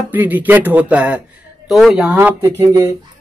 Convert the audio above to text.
Predicate होता है। तो यहाँ आप देखेंगे।